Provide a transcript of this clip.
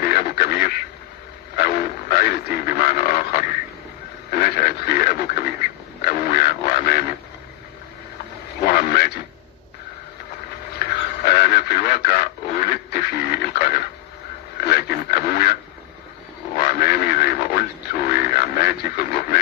في أبو كبير، أو عيلتي بمعنى آخر نشأت في أبو كبير، أبويا وعمامي وعماتي. أنا في الواقع ولدت في القاهرة، لكن أبويا وعمامي زي ما قلت وعماتي فضلوا هناك.